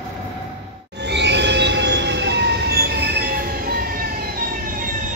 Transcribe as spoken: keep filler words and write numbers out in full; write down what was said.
(no speech)